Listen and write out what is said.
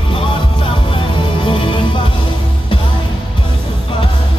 ขอจำไม่เปลี่ยนไป ใจไม่สบาย